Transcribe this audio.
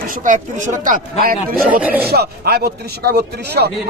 3100 টাকা, আয় 3100, 3200, আয় 3200 কয় 3200।